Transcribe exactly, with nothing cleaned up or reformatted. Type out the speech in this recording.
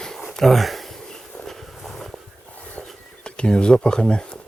А, такими запахами.